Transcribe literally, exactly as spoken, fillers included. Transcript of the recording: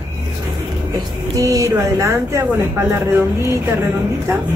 Estiro adelante, hago la espalda redondita, redondita.